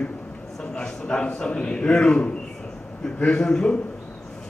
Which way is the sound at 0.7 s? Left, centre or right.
Centre.